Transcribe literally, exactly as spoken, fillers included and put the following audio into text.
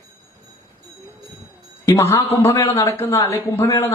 ഈ മഹാകുംഭമേള നടക്കുന്ന, അല്ലെ കുംഭമേള.